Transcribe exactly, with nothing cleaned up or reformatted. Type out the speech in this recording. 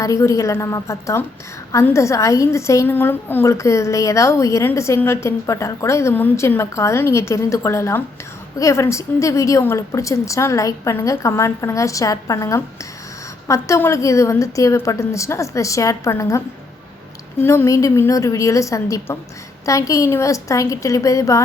அறிகுறிகளை நம்ம பார்த்தோம். அந்த ஐந்து சைனுங்களும் உங்களுக்கு இதில் ஏதாவது ஒரு இரண்டு சைன்கள் தென்பட்டால் கூட இது முன்ஜென்ம காதல் நீங்கள் தெரிந்து கொள்ளலாம். ஓகே ஃப்ரெண்ட்ஸ், இந்த வீடியோ உங்களுக்கு பிடிச்சிருந்துச்சுன்னா லைக் பண்ணுங்கள், கமெண்ட் பண்ணுங்கள், ஷேர் பண்ணுங்கள். மற்றவங்களுக்கு இது வந்து தேவைப்பட்டிருந்துச்சுன்னா அதை ஷேர் பண்ணுங்கள். இன்னும் மீண்டும் இன்னொரு வீடியோவில் சந்திப்போம். Thank you universe, thank you telepathy, bye.